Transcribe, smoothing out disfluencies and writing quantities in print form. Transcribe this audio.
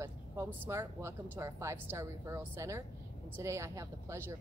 With HomeSmart, welcome to our 5-star referral center. And today I have the pleasure of